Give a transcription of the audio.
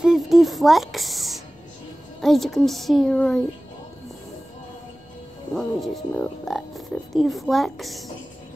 50 flex, as you can see right. Let me just move that. 50 flex.